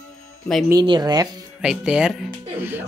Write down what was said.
My mini ref right there.